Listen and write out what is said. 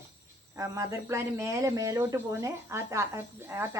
Mother plant മേലോട്ട് പോകുന്ന ആ.